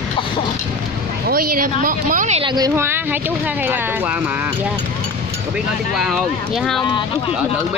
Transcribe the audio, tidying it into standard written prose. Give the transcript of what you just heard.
Ủa vậy là món này là người Hoa hả chú hay là? Chú Hoa mà. Dạ. Có biết nói tiếng Hoa không? Dạ không. Rồi, tự.